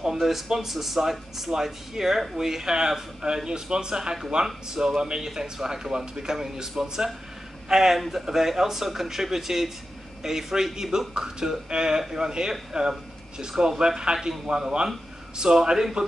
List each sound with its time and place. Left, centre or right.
0.0 s a man's voice: centre